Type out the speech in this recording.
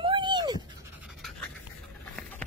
Morning.